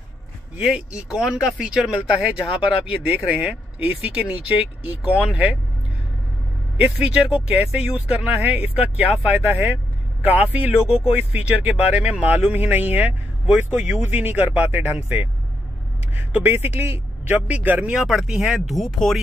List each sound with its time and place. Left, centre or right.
0.6 s speech: centre
1.2 s speech: centre
7.2 s speech: centre; by 15.2 s right
16.4 s a man's voice: right
18.0 s speech: centre